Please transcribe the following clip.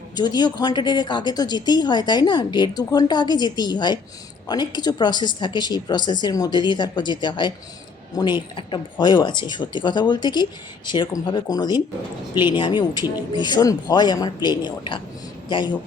যদিও ঘন্টা দেড়েক আগে তো যেতেই হয়, তাই না? 1.5-2 ঘন্টা আগে যেতেই হয়। অনেক কিছু প্রসেস থাকে, সেই প্রসেসের মধ্যে দিয়ে তারপর যেতে হয়। মনে একটা ভয়ও আছে। সত্যি কথা বলতে কি, সেরকমভাবে কোনো দিন প্লেনে আমি উঠিনি, ভীষণ ভয় আমার প্লেনে ওঠা। যাই হোক।